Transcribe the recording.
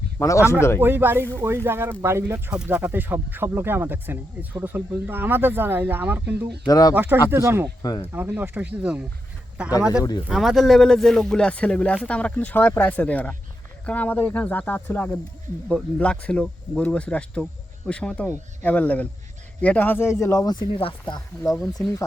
মানে অসুবিধা নাই। ওই বাড়ি, ওই জায়গার বাড়িগুলো সব জায়গাতে সব সব লোকে আমাদের চেনে। এই ছোটো ছোট পর্যন্ত আমাদের জানা, এই যে আমার কিন্তু যারা 88-তে জন্ম। আমার কিন্তু 88-তে জন্ম। তা আমাদের লেভেলে যে লোকগুলো আছে, ছেলেগুলো আছে, তা আমরা কিন্তু সবাই প্রায় চেনে ওরা। কারণ আমাদের এখানে যাতায়াত ছিল আগে, ব্ল্যাক ছিল, গরু বাছুর আসতো ওই সময় তো অ্যাভেলেবেল। এটা হচ্ছে এই যে লবণ চিনি রাস্তা, লবণ চিনি।